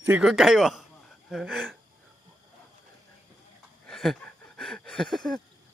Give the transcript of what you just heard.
ถืกก้นไก่บ่